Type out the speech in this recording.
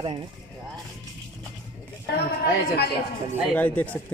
रहे हैं। तो गाइस देख सकते।